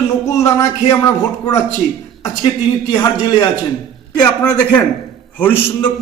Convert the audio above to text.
নকুল দানা খেয়ে আমরা ভোট করাচ্ছি, আজকে তিনি তিহার জেলে আছেন। আপনারা দেখেন হরিশ্চন্দ্রপুর।